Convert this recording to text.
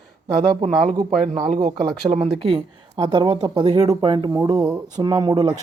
దాదాపు 4.41 లక్షల మందికి, ఆ తర్వాత 17.303 లక్షల.